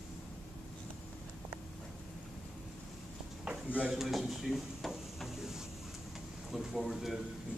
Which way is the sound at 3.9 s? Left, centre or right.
Centre.